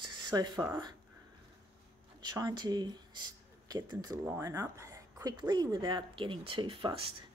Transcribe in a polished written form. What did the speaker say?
So far, I'm trying to get them to line up quickly without getting too fussed.